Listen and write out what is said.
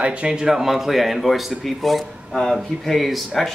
I change it out monthly. I invoice the people. He pays, actually.